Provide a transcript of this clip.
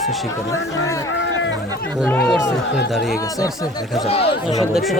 শিকারি। পোলো উপরে দাঁড়িয়ে গেছে, দেখা যাক। দর্শক দেখতে।